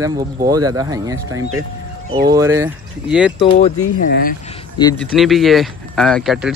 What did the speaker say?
वो बहुत ज़्यादा हाई हैं इस टाइम पे। और ये तो जी हैं, ये जितनी भी ये कैटल।